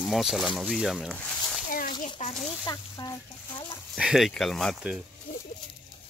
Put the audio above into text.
Hermosa la novilla, mira. Pero aquí está rica para sacarla. Ey, calmate.